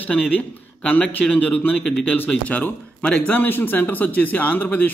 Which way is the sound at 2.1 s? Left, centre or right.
Left.